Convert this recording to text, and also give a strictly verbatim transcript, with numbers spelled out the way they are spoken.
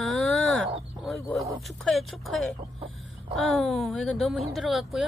아이고 아이고 축하해 축하해. 아우, 이거 너무 힘들어갖고요.